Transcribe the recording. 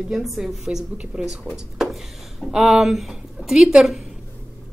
Интеллигенции в Фейсбуке происходит. Твиттер.